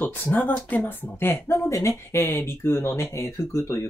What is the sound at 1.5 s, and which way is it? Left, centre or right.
Speech, left.